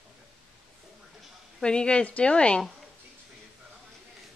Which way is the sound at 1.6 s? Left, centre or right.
Centre.